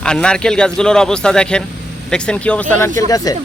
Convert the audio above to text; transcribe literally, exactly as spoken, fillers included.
আর নারকেল গাছগুলোর অবস্থা দেখেন, দেখছেন কি অবস্থা নারকেল গাছে?